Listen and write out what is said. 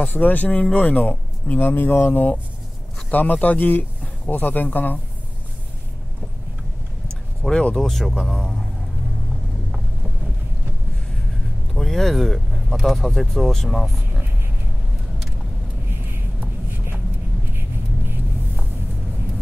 春日井市民病院の南側の二股木交差点かな。これをどうしようかな。とりあえずまた左折をしますね。